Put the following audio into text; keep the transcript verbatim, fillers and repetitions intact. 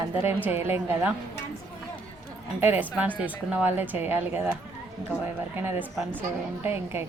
అందరూ ఏం చేయలేం కదా, అంటే రెస్పాన్స్ తీసుకున్న వాళ్ళే చేయాలి కదా. ఇంకా ఎవరికైనా రెస్పాన్స్ ఉంటే ఇంకా.